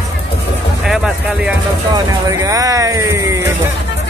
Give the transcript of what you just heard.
Hebat sekali yang nonton yang lagi. Hai.